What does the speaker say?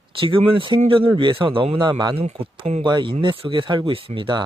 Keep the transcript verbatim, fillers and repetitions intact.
지금은 생존을 위해서 너무나 많은 고통과 인내 속에 살고 있습니다.